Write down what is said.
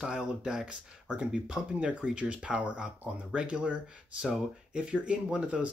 Style of decks are going to be pumping their creatures' power up on the regular. So if you're in one of those